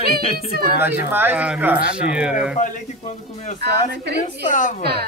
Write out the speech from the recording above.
Isso? Tá demais, hein, cara? Mentira. Eu falei que quando começasse, começava.